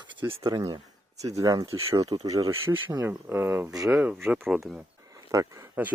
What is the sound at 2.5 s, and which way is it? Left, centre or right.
Speech, right.